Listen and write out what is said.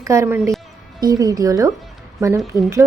నమస్కారం అండి. ఈ వీడియోలో మనం ఇంట్లో